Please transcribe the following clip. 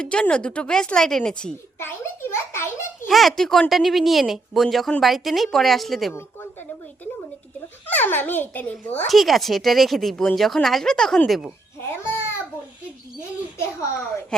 জন্য দুটো ব্রেসলাইট এনেছি। তাই নাকি মা, তাই নাকি? হ্যাঁ, তুই কোনটা নিবি নিয়ে নে, বোন যখন বাড়িতে নেই পরে আসলে দেবো। আমি কোনটা নেবো, এটা নেবো নাকি নেবো? মা, আমি এটা নেবো। ঠিক আছে, এটা রেখে দিই, বোন যখন আসবে তখন দেবো। হ্যাঁ মা, বোনকে দিয়ে নিতে হয়।